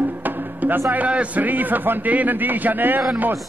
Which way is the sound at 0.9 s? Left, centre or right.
Right.